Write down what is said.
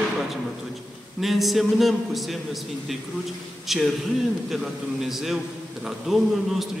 Facem atunci? Ne însemnăm cu semnul Sfintei Cruci, cerând de la Dumnezeu, de la Domnul nostru.